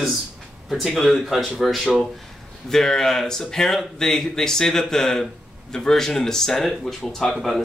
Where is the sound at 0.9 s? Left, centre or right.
Centre.